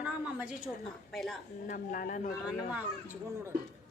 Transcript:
मामाजी छोड़ना पहला. ನಮ್ಮ ಲಾಲ ನೋಡ್ರಿ. ಚಿಗೋ ನೋಡು.